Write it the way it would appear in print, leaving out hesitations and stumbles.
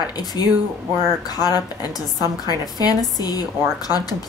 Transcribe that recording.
If you were caught up into some kind of fantasy or contemplation,